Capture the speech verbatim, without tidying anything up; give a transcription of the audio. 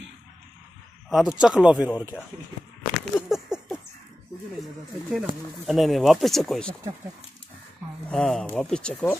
हाँ तो चख लो फिर, और क्या। नहीं नहीं वापस चखो इसको। हाँ वापस चखो।